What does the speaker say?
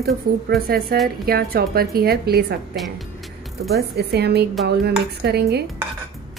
तो food processor या chopper की हेल्प ले सकते हैं। तो बस इसे हम एक बाउल में मिक्स करेंगे।